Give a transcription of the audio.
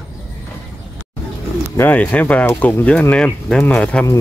Rồi, hãy vào cùng với anh em để mà thăm.